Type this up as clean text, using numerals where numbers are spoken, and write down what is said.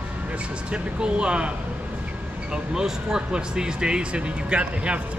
This is typical of most forklifts these days, and you've got to have